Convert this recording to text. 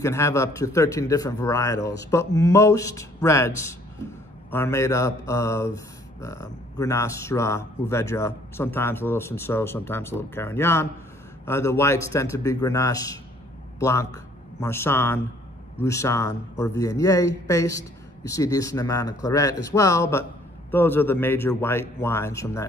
Can have up to 13 different varietals, but most reds are made up of Grenache, Syrah, Mourvedre, sometimes a little Cinsault, sometimes a little Carignan. The whites tend to be Grenache, Blanc, Marsanne, Roussanne, or Viognier based. You see a decent amount of Claret as well, but those are the major white wines from that